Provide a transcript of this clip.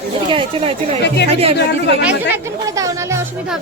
এদিকে আয়, চলে আয়, চলে আয়। সাইডে আয়, দিদি। একজন একজন করে দাও, নাহলে অসুবিধা হবে।